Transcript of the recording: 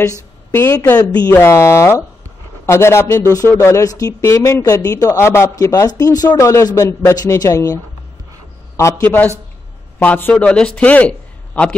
पे कर दिया, अगर आपने $200 की पेमेंट कर दी तो अब आपके पास $300 बचने चाहिए। आपके पास $500 थे, आपके।